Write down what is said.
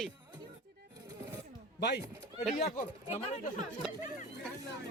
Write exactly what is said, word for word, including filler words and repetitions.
ভাই, এটা ইয়া কর।